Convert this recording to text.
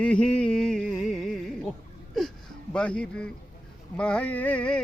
বাহিরে মায়ে।